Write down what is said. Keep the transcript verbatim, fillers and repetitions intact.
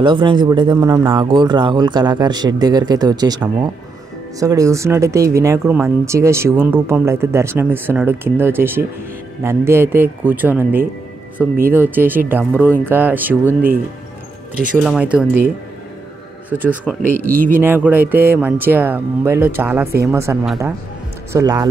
Hello friends, ఇప్పుడైతే మనం Nagole Rahul Kalakar shed దగ్గరికి అయితే వచ్చేసినాము. సో ఇక్కడ చూస్తున్నట్టయితే ఈ వినాయకుడు మంచిగా శివుని రూపంలో అయితే దర్శనం ఇస్తున్నాడు. కింద వచ్చేసి నంది అయితే కూర్చొని ఉంది. సో మీద వచ్చేసి డమ్రు ఇంకా శివుంది త్రిశూలం అయితే ఉంది. సో చూసుకోండి, ఈ వినాయకుడు అయితే మంచిగా ముంబైలో చాలా ఫేమస్ అన్నమాట. సో లాల్.